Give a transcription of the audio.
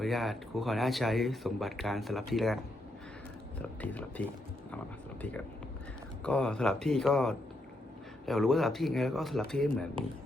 อนุญาตครูขออนุญาตใช้สมบัติการสลับที่แล้วกัน สลับที่สลับที่เอามาสลับที่กัน ก็สลับที่ก็ เรารู้ว่าสลับที่ยังไงแล้วก็สลับที่ให้เหมือน